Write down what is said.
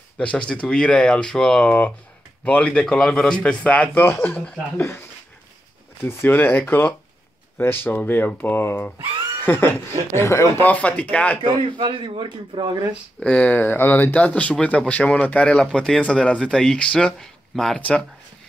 Da sostituire al suo bolide con l'albero spezzato. Attenzione, eccolo. Adesso vabbè, è un po' affaticato. Ancora in fase di work in progress. Allora, intanto subito possiamo notare la potenza della ZX marcia.